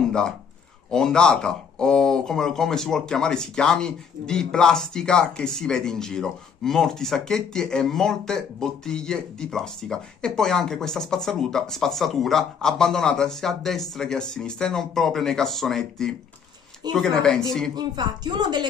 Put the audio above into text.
Ondata o come si vuol chiamare si chiami, di plastica che si vede in giro. Molti sacchetti e molte bottiglie di plastica. E poi anche questa spazzatura abbandonata sia a destra che a sinistra e non proprio nei cassonetti. Tu che ne pensi? Infatti, una delle